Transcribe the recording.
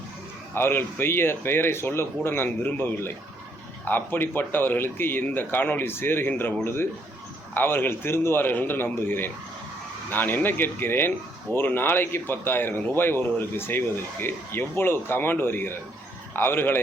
அவர்கள் பெயரை சொல்லக்கூட நான் விரும்பவில்லை. அப்படிப்பட்டவர்களுக்கு இந்த காணொளி சேருகின்ற பொழுது அவர்கள் திருந்துவார்கள் என்று நம்புகிறேன். நான் என்ன கேட்கிறேன், ஒரு நாளைக்கு 10,000 ரூபாய் ஒருவருக்கு செய்வதற்கு எவ்வளவு கமாண்ட் வருகிறது? அவர்களை.